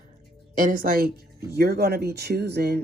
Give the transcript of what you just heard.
And it's like you're going to be choosing.